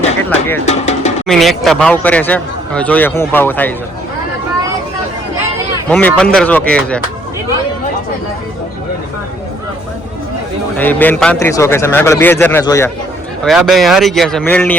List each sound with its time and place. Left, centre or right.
0.6 s percussion: centre
1.3 s a man's voice: centre
5.9 s a man's voice: centre
10.8 s a man's voice: centre